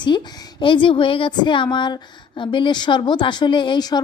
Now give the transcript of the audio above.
এই যে হয়ে গেছে আমার বেলের শরবত। আসলে এই